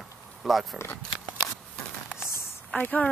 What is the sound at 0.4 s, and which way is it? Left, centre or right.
Speech, centre.